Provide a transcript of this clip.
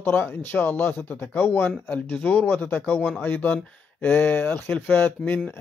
إن شاء الله ستتكون الجذور وتتكون أيضا الخلفات من.